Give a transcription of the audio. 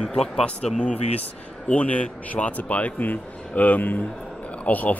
Blockbuster-Movies ohne schwarze Balken, auch auf